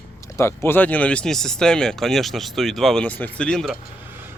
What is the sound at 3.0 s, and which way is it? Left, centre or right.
Speech, left.